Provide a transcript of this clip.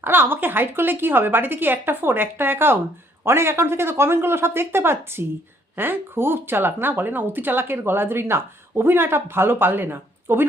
আর আমাকে হাইড করলে কি হবে? বাড়িতে কি একটা ফোন, একটা অ্যাকাউন্ট? অনেক অ্যাকাউন্ট থেকে তো কমেন্টগুলো সব দেখতে পাচ্ছি। হ্যাঁ, খুব চালাক না বলে না, অতি চালাকের গলা দড়ি না। অভিনয়টা ভালো পারলে না। অভিনয়।